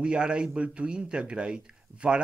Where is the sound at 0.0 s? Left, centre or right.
Centre.